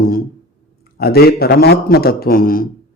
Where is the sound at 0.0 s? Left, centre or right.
Left.